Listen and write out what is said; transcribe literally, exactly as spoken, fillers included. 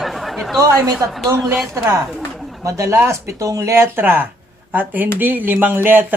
Ito ay may tatlong letra, madalas pitong letra, at hindi limang letra.